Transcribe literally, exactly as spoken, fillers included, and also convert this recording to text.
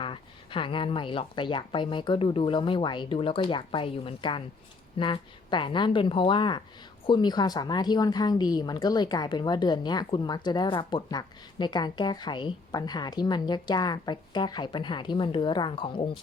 หางานใหม่หรอกแต่อยากไปไหมก็ดูดูแล้วไม่ไหวดูแล้วก็อยากไปอยู่เหมือนกันนะแต่นั่นเป็นเพราะว่าคุณมีความสามารถที่ค่อนข้างดี มันก็เลยกลายเป็นว่าเดือนนี้คุณมักจะได้รับบทหนักในการแก้ไขปัญหาที่มันยากๆ ไปแก้ไขปัญหาที่มันเรื้อรังขององค์